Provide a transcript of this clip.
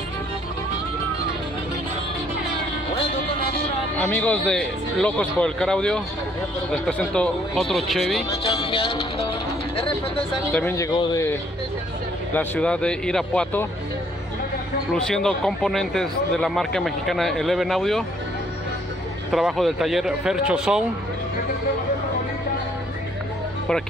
Amigos de Locos por el Car Audio, les presento otro Chevy. También llegó de la ciudad de Irapuato, luciendo componentes de la marca mexicana Eleven Audio. Trabajo del taller Fercho Sound. Por aquí.